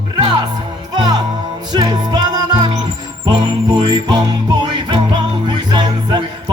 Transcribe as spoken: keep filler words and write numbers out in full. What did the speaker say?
Raz, dwa, trzy, z bananami. Pompuj, pompuj, wypompuj zęzę.